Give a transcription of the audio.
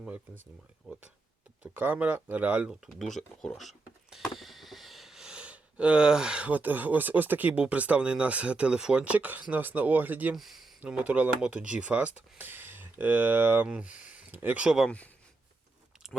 Як він знімає. От. Тобто камера реально тут дуже хороша. От, ось такий був представлений у нас телефончик у нас на огляді. Motorola Moto G Fast. Якщо вам